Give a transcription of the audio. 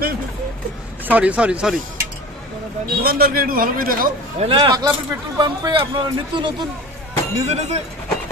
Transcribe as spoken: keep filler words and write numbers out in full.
Sorry sorry sorry. দোকানদারকে একটু ভালো করে দেখাও। পাগলাপীর পেট্রোল পাম্পে আপনারা নিত্য নতুন নিজে নিজে।